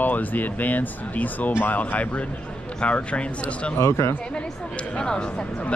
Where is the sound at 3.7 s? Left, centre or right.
Left.